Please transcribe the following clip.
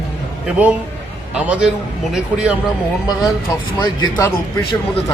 এবং আমাদের মনে করি আমরা মোহনবাগান সবসময় জেতার অভ্যেসের মধ্যে থাকে।